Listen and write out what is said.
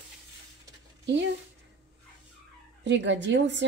И пригодился.